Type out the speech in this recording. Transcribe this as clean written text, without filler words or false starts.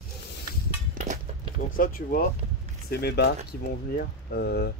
Donc ça, tu vois, c'est mes barres qui vont venir.